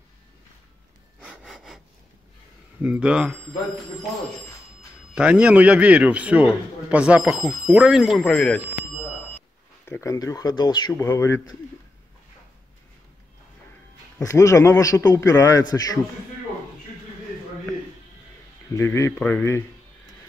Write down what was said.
Да. Дать тебе палочку? Да не, ну я верю, все. По запаху. Уровень будем проверять? Да. Так, Андрюха дал щуп, говорит. А слышь, она во что-то упирается, щуп. Чуть левей, правей. Левей, правей.